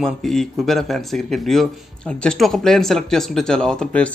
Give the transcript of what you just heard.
మనకి ఈ Kubera fantasy cricket duo just ఒక ప్లేయర్ని సెలెక్ట్ చేసుకుంటే చాలు, అవతల ప్లేయర్స్.